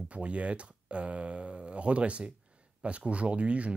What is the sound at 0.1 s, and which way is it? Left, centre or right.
Speech, right.